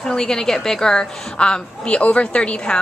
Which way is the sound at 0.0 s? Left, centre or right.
Centre.